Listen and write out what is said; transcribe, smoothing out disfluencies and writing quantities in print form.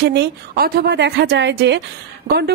নেই, অথবা দেখা যায় যে।